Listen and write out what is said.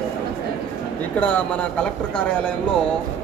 ఇక్కడ మన కలెక్టర్ కార్యాలయంలో.